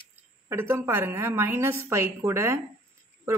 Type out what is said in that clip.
அடுத்தும் பாருங்கள், -5 கூட ஒரு